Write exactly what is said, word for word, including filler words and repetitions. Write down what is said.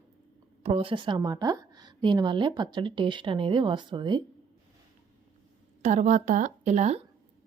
Process అనమాట. దీనివల్లే పచ్చడి టేస్ట్ అనేది వస్తుంది. తర్వాత ఇలా.